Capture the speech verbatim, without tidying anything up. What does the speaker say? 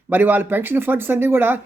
మరి వాళ్ళ pension funds అన్నీ కూడా.